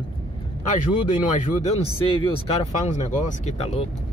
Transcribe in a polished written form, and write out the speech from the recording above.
Ajuda e não ajuda, eu não sei, viu? Os caras falam uns negócios que tá louco.